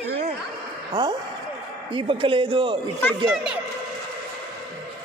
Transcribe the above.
ఈ పక్క లేదు, ఇక్కడికే.